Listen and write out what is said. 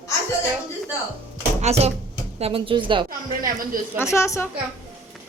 আসো, lemon juice দাও। আসো, লেমন জুস দাও। আমরা লেমন জুস। আসো আসো।